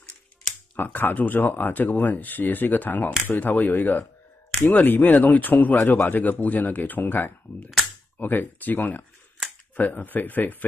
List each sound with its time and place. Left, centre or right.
0.7 s speech: left